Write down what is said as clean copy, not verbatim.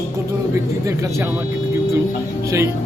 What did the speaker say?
যোগ্যতর ব্যক্তিদের কাছে আমাকে কিন্তু সেই।